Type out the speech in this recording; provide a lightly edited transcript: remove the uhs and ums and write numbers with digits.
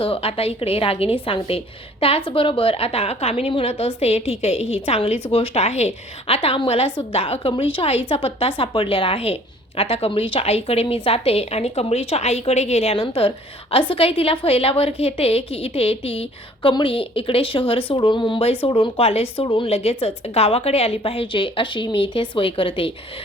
आता इकडे रागिणी सांगते. त्याचबरोबर आता कामिनी म्हणत असते, ठीक आहे, ही चांगलीच गोष्ट आहे. आता मला सुद्धा कमळीच्या आईचा पत्ता सापडलेला आहे. आता कमळीच्या आईकडे मी जाते आणि कमळीच्या आईकडे गेल्यानंतर असं काही तिला फैलावर घेते की इथे ती कमळी इकडे शहर सोडून, मुंबई सोडून, कॉलेज सोडून लगेचच गावाकडे आली पाहिजे, अशी मी इथे सोय करते.